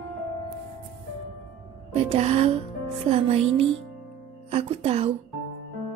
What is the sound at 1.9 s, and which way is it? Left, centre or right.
Speech, right.